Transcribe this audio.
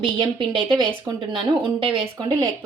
బియ్యం పిండి అయితే వేసుకుంటున్నాను. ఉంటే వేసుకోండి, లేకపోతే.